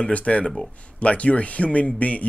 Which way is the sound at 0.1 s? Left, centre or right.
Left.